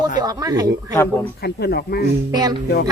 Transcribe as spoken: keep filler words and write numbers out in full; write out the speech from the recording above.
สิออกมาให้ให้ ครับผม คันเพิ่นออกมา แม่น เดี๋ยว